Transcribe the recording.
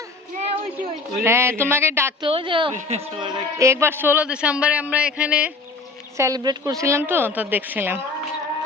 হ্যাঁ, তোমাকে ডাকতো যে একবার 16 ডিসেম্বরে আমরা এখানে সেলিব্রেট করছিলাম, তো দেখছিলাম।